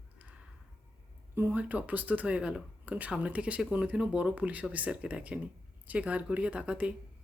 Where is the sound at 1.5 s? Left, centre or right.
Right.